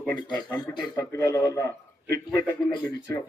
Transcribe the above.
కొన్ని కంప్యూటర్ తప్పిదాల వల్ల టిక్ పెట్టకుండా మీరు ఇచ్చిన.